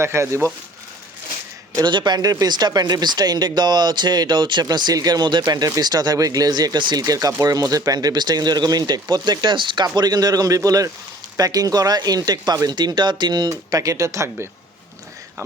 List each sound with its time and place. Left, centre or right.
0.0 s speech: right
1.7 s speech: right
13.7 s speech: right